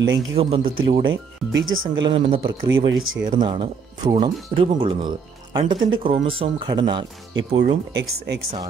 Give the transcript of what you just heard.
ലൈംഗിക ബന്ധത്തിലൂടെ ബീജസങ്കലനം എന്ന പ്രക്രിയ വഴി ചേർന്നാണ് ഭ്രൂണം രൂപം കൊള്ളുന്നത്. അണ്ഡത്തിന്റെ ക്രോമസോം ഘടന എപ്പോഴും XX ആണ്.